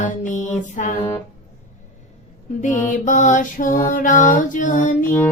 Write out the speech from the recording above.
নি সা। দিবস রজনী।